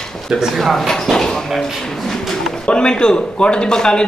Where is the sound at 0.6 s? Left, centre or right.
Centre.